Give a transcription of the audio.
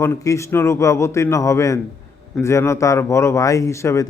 কৃষ্ণরূপে অবতীর্ণ হবেন, যেন তার বড় ভাই হিসাবে।